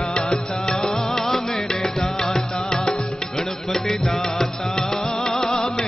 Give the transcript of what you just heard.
दाता मेरे दाता, गणपति दाता।